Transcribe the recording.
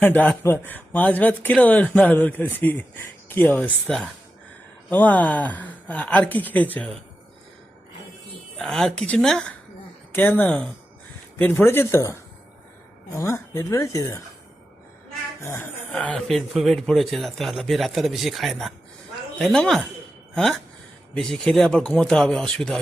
ডাল ভাত, মাছ ভাত খেলে ডাল ভাত খাচ্ছি, কি অবস্থা। ওমা, আর কি খেয়েছ? আর কিছু না? কেন, পেট ভরেছে তো? আমা পেট ভরেছে তো? আর পেট ভরেছে। রাত্রেবেলা বেশি খায় না, তাই না মা? হ্যাঁ, বেশি খেলে আবার ঘুমোতে হবে, অসুবিধা হবে।